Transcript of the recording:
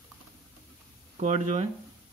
Cord जो है।